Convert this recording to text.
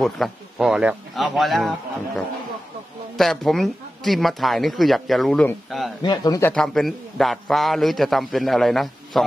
พูดกันพอแล้ว เอาพอแล้ว ครับ แต่ผมที่มาถ่ายนี่คืออยากจะรู้เรื่อง เนี่ยตรงนี้จะทำเป็นดาดฟ้าหรือจะทำเป็นอะไรนะสอง